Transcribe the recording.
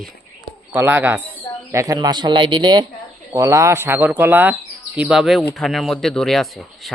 কলা গাছ দেখেন, মাশাআল্লাহ দিলে কলা, সাগর কলা কিভাবে উঠানের মধ্যে ধরে আছে।